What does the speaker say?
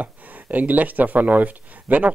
in Gelächter verläuft. Wenn auch